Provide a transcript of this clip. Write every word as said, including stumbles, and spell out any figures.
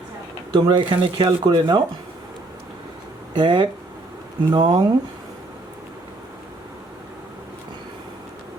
তোমরা এখানে খেয়াল করে নাও, এক নং।